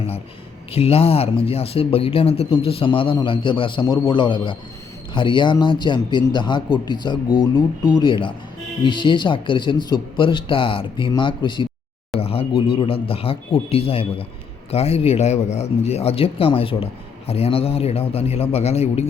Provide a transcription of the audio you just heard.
खिल्लार म्हणजे असं बघितल्यानंतर तुमचं समाधान होणार. आणि ते बघा, समोर बोर्ड लावला आहे बघा, हरियाणा चॅम्पियन 10 कोटीचा गोलू टू रेडा, विशेष आकर्षण सुपरस्टार भीमा कृषी. बघा, हा गोलू रेडा 10 कोटीचा आहे बघा. काय रेडा आहे बघा, म्हणजे अजब काम आहे सोडा. हरियाणाचा हा रेडा होता आणि ह्याला बघायला एवढी.